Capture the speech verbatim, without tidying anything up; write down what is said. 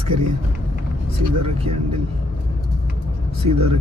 करिए, सीधा रखिए हैंडल, सीधा रखिए।